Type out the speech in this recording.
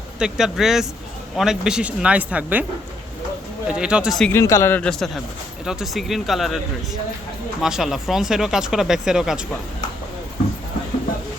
প্রত্যেকটা ড্রেস অনেক বেশি নাইস থাকবে। এই যে এটা হচ্ছে সি গ্রিন কালারের ড্রেসটা থাকবে, এটা হচ্ছে সি গ্রিন কালারের ড্রেস। মাশাআল্লাহ, ফ্রন্ট সাইডেও কাজ করা, ব্যাক সাইডেও কাজ করা।